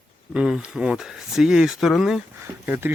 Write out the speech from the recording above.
От, з цієї сторони я трішки.